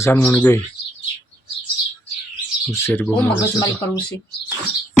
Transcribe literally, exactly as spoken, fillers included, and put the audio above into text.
સાનમુની ગઈ. હોશિયારી બહુ હું મગજમારી મારે છે તો. કરવું છે.